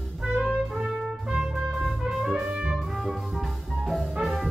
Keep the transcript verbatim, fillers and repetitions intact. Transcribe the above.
(no speech)